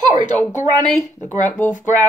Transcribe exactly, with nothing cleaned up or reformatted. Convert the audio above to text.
Horrid old granny, the wolf growled.